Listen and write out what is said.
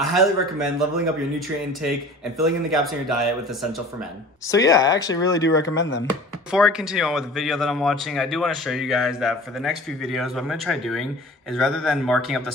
I highly recommend leveling up your nutrient intake and filling in the gaps in your diet with Essential for Men. So yeah, I actually really do recommend them. Before I continue on with the video that I'm watching, I do want to show you guys that for the next few videos, what I'm going to try doing is rather than marking up the